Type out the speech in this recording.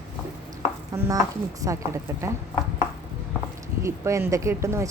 നന്നാക്കി മിക്സാക്കി എടുക്കട്ടെ. ഇപ്പോൾ എന്തൊക്കെ ഇട്ടെന്ന് വെച്ചാൽ.